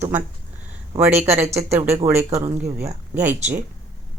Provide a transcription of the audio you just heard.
तुम्हाला वडे करायचे तेवढे गोळे करून घ्यायचे.